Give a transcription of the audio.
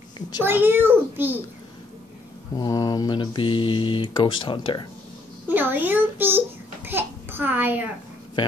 Good job. What you be? Well, I'm gonna be Ghost Hunter. No, you be Vampire.